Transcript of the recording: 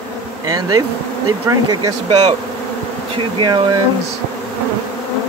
And they've drank, I guess, about 2 gallons.